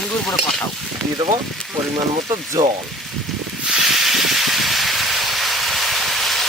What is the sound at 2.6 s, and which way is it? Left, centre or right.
Speech, right.